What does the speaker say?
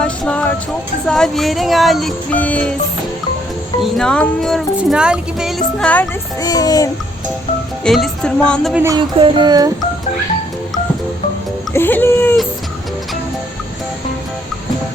Arkadaşlar, çok güzel bir yere geldik biz. İnanmıyorum, tünel gibi. Elis, neredesin? Elis tırmandı bile yukarı. Elis.